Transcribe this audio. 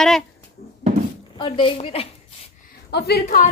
रहा है और देख भी रहा है और फिर खा।